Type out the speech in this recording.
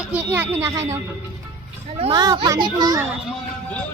মা পানিপুরি।